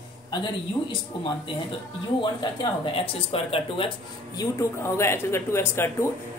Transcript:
अगर u इसको मानते हैं तो u1 का क्या होगा, एक्स स्क्वायर का 2x, u2 का होगा x square 2x का 2।